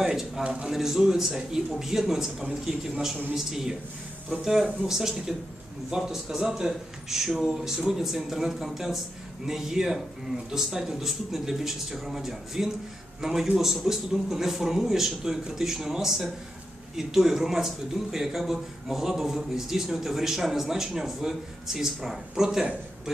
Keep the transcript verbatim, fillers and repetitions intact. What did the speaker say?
А аналізуються і об'єднуються пам'ятки, які в нашому місті є. Проте, ну, все ж таки варто сказати, що сьогодні цей інтернет-контент не є достатньо доступний для більшості громадян. Він, на мою особисту думку, не формує ще тої критичної маси і тої громадської думки, яка би могла би здійснювати вирішальне значення в цій справі. Проте,